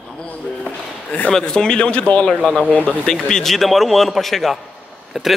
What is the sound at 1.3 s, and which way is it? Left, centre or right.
Speech, centre.